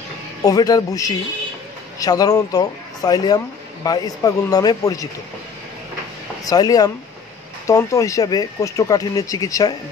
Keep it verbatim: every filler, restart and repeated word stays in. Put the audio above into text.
ওভেটার ভুসি সাধারণত সাইলিয়াম বা ইস্পাগুল নামে পরিচিত। সাইলিয়াম তন্তু হিসাবে কোষ্ঠকাঠিন্যের চিকিৎসায়।